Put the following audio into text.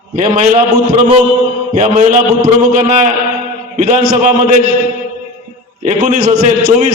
हे महिला बूथ प्रमुख, या महिला बूथ प्रमुखांना विधानसभामध्ये 19 असेल, 24.